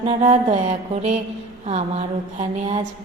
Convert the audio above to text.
আপনারা দয়া করে আমার ওখানে আজ।